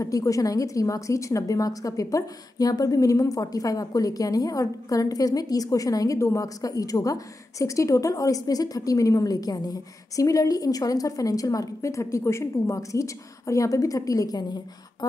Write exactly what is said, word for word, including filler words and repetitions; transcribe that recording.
Thirty question आएंगे, three marks each, नब्बे marks का पेपर। यहाँ पर भी minimum forty five आपको लेके आने हैं। और करंट अफेयर्स में तीस क्वेश्चन आएंगे, दो मार्क्स का ईच होगा, सिक्सटी टोटल, और इसमें से थर्टी मिनिमम लेके आने हैं। सिमिलरली इंश्योरेंस और फाइनेंशियल मार्केट में thirty question, two marks each, और यहाँ पे भी थर्टी लेके आने हैं। और।